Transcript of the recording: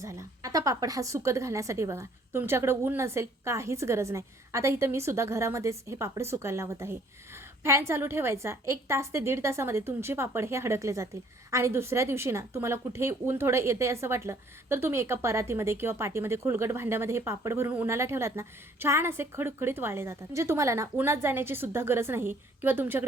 झाला. आता पापड हा सुकत घालण्यासाठी बघा, तुमच्याकडे ऊन नसेल काहीच गरज नाही. आता इथं मी सुद्धा घरामध्येच हे पापड सुकायला लावत आहे. फॅन चालू ठेवायचा, 1 तास ते 1.5 तासामध्ये तुमचे पापड हे हडकले जातील. आणि दुसऱ्या दिवशी ना तुम्हाला कुठेही ऊन थोडं येते असं वाटलं तर तुम्ही एका परातीमध्ये किंवा पाटीमध्ये खोलगट भांड्यामध्ये हे पापड भरून उन्हाला ठेवलात ना, छान असे खडखडीत वाळले जातात. म्हणजे तुम्हाला ना उन्हात जाण्याची सुद्धा गरज नाही किंवा तुमच्याकडे.